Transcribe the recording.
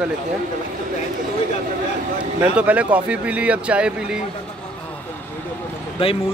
लेते हैं। मैंने तो पहले कॉफ़ी पी ली, अब चाय पी ली। भाई।